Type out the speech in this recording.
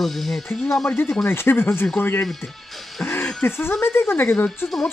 でね、敵があまり出てこないゲームなんですよ、このゲームって。で、進めていくんだけど、ちょっともう